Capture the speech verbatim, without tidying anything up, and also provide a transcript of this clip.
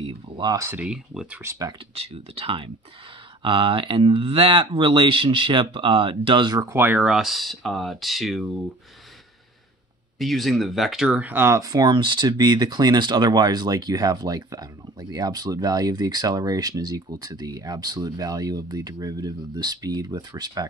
The velocity with respect to the time. Uh, and that relationship uh, does require us uh, to be using the vector uh, forms to be the cleanest. Otherwise, like you have like, I don't know, like the absolute value of the acceleration is equal to the absolute value of the derivative of the speed with respect